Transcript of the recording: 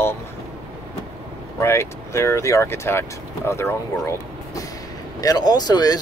Right? They're the architect of their own world. And also,